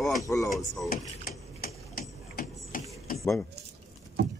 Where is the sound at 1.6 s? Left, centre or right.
Left.